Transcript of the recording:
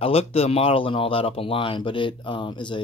I looked the model and all that up online, but it is a